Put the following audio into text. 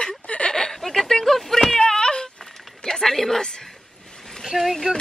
Porque tengo frío. Ya salimos. Can we go?